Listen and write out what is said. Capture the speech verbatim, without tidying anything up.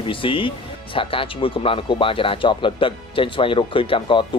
B C សហការជាមួយកម្លាំងនគរបាលចរាចរណ៍ផ្លូវទឹកចេញស្វែងរកឃើញកម្មករទូ